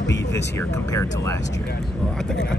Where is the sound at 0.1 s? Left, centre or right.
Left.